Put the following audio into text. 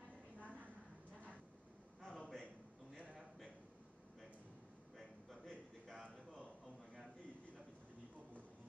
จะเป็นร้านอาหารนะคะ ถ้าเราแบ่งตรงนี้นะครับ แบ่งประเภทกิจการ แล้วก็เอาหน่วยงานที่รับผิดชอบจะมีข้อมูลของ